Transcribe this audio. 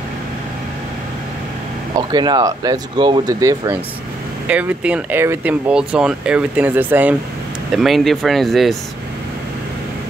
Okay, now let's go with the difference. Everything bolts on, everything is the same. The main difference is this.